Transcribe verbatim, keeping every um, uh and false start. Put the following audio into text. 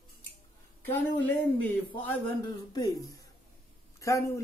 Can you lend me five hundred rupees? Can you